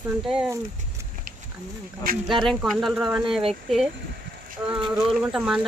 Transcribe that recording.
అంటే గర్రెం కొండలరావు అనే వ్యక్తి రోలుగుంట మండలం.